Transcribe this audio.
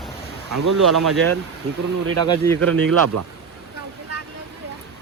अंघोळ धुवायला मजा येईल. इकडून उरी टाकायची, इकडं निघला आपला.